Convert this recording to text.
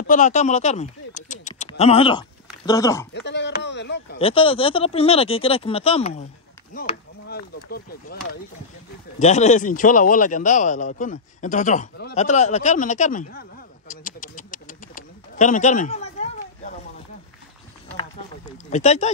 Después la sacamos la Carmen. Sí, pues sí. Vamos, otro. Otro. Esta la he agarrado de loca. Esta es la primera que crees que metamos, güey. No, vamos al doctor que vaya ahí, como quien dice. Ya le deshinchó la bola que andaba de la vacuna. Entra, otro. Ahí está la Carmen, la Carmen. Carmencita, Carmencita, Carmencita, Carmencita. Carmen, Carmen. Ya vamos acá. Ahí está, ahí está.